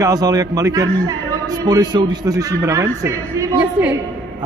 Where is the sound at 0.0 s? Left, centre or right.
Centre.